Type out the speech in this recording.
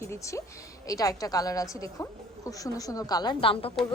দিচ্ছি। এটা একটা কালার আছে, দেখুন খুব সুন্দর সুন্দর কালার। দামটা পড়বে।